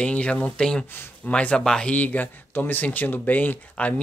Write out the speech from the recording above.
Já não tenho mais a barriga, tô me sentindo bem. A